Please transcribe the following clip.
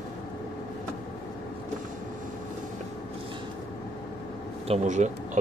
Там уже.